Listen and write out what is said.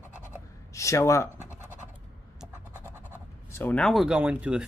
Show up. So now we're going to a